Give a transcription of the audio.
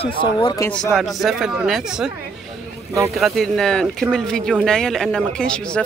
نصور، كاين صداع بزاف البنات، donc غادي نكمل الفيديو هنايا لأن ما كاينش بزاف.